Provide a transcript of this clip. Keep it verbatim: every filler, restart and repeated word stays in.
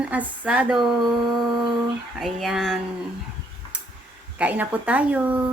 Asado. Ayan. Kain na po tayo.